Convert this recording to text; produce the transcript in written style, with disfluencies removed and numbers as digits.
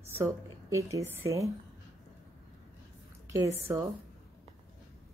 So it is a case of